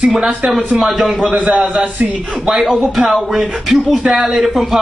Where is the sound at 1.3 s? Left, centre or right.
Right.